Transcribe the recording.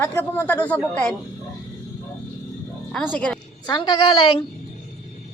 Ba't ka pumunta doon sa bukid? Ano sige? Saan ka galing?